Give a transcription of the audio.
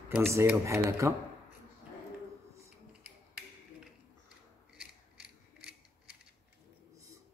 كنزيرو بحال هكا.